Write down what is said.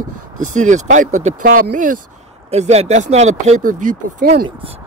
to see this fight. But the problem is that that's not a pay-per-view performance.